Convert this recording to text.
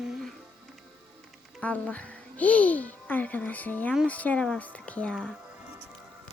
Allah. Hii, arkadaşlar, yanlış yere bastık ya.